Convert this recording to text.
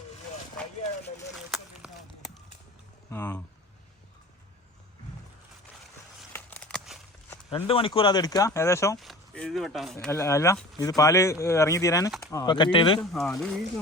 ആ 2 മണിക്കൂർ അത് എടുക്കുക ഏകദേശം. അല്ല, ഇത് പാല് ഇറങ്ങി തീരാൻ ഇപ്പൊ കട്ട് ചെയ്ത്.